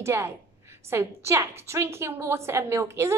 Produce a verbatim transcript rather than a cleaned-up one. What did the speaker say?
Day. So Jack drinking water and milk isn't.